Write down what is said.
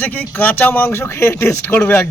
কি কাঁচা মাংস খেয়ে টেস্ট করবে।